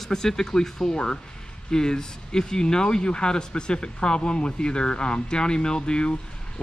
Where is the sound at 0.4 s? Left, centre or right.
Centre.